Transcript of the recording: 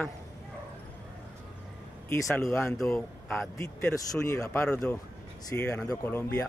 Y saludando a Dieter Zúñiga Pardo, sigue ganando Colombia.